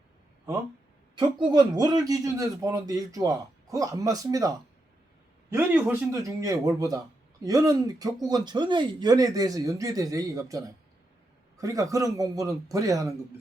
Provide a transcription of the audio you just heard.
어? 격국은 월을 기준으로 보는데 일주와 그거 안 맞습니다. 연이 훨씬 더 중요해, 월보다. 연은 격국은 전혀 연에 대해서 연주에 대해서 얘기가 없잖아요. 그러니까 그런 공부는 버려야 하는 겁니다.